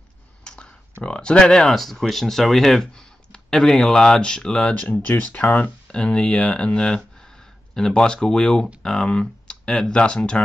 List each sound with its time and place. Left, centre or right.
0.4 s a sound: centre
1.0 s speech: centre
5.0 s speech: left